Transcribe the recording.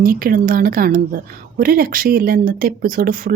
മുങ്ങിക്കിടുന്നതാണ് കാണുന്നത്. ഒരു രക്ഷയില്ല ഇന്നത്തെ എപ്പിസോഡ് ഫുൾ.